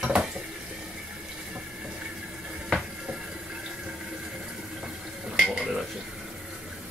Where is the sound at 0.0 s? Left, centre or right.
Centre.